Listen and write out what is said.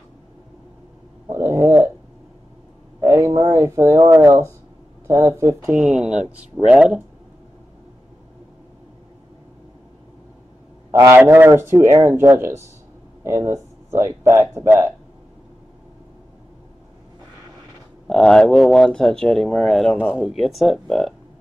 What a hit. Eddie Murray for the Orioles. 10 of 15. It's red. I know there was two Aaron Judges in this, like, back-to-back. I will one-touch Eddie Murray. I don't know who gets it, but.